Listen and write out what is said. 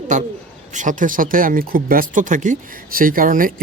তার সাথে সাথে আমি খুব ব্যস্ত থাকি, সেই কারণে।